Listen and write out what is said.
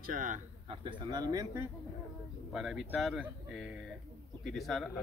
Hecha artesanalmente para evitar utilizar.